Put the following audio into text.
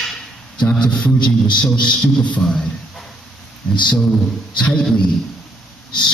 Dr. Fuji was so stupefied and so tightly.